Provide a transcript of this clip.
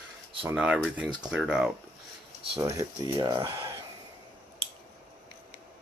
So now everything's cleared out. So I hit the